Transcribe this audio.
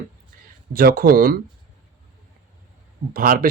যখন ভার্বের।